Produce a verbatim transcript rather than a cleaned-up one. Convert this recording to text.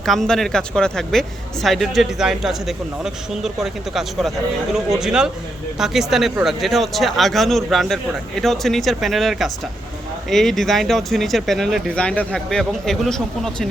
কামদানের কাজ করা থাকবে। সাইডের যে ডিজাইনটা আছে দেখুন না, অনেক সুন্দর করে কিন্তু কাজ করা থাকবে। এগুলো অরিজিনাল পাকিস্তানের প্রোডাক্ট, যেটা হচ্ছে আগানুর ব্র্যান্ডের প্রোডাক্ট। এটা হচ্ছে নিচের প্যানেলের কাজটা, এই ডিজাইনটা হচ্ছে নিচের প্যানেলের ডিজাইনটা থাকবে এবং এগুলো সম্পূর্ণ হচ্ছে।